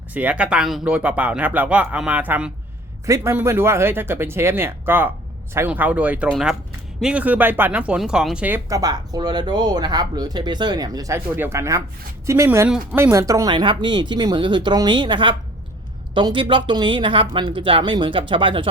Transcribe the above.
เสียกระตังโดยเปล่าๆนะครับ เราก็เอามาทำ คลิปให้เพื่อนๆดูว่าเฮ้ยถ้าเกิดเป็นเชฟเนี่ยก็ใช้ของเขาโดยตรงนะครับ นี่ก็คือใบปัดน้ำฝนของเชฟกระบะโคโลราโดนะครับหรือ Trailblazer เนี่ยมันจะใช้ตัวเดียวกันนะครับ ที่ไม่เหมือนตรงไหนนะครับ นี่ที่ไม่เหมือนก็คือตรงนี้นะครับ ตรงกิ๊บล็อกตรงนี้นะครับ มันก็จะไม่เหมือนกับชาวบ้านชาวช่อง